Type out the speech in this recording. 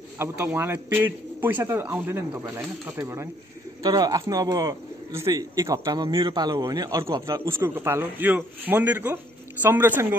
अब त उहाँलाई पेड पैसा त आउँदैन नि तपाईँहरूलाई होइन कतैबाट नि, तर आफ्नो अब जस्तै एक हप्तामा मेरो पालो भयो भने अर्को हप्ता उसको पालो, यो मन्दिरको संरक्षण।